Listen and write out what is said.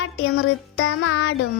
നൃത്തമാടും.